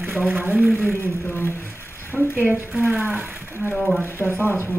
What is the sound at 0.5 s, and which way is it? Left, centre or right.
Speech, right.